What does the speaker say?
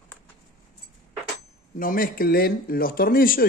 No mezclen los tornillos.